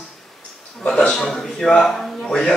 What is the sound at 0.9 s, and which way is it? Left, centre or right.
Speech, centre.